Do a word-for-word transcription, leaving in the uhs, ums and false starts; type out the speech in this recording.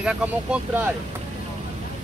Pegar com a mão contrária.